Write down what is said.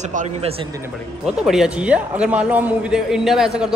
Parking पैसे नहीं देने पड़ेंगे। वो तो बढ़िया चीज़ है। अगर मान लो हम मूवी देख इंडिया में ऐसा कर दो।